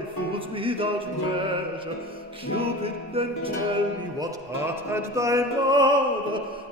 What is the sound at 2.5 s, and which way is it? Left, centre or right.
Music, centre.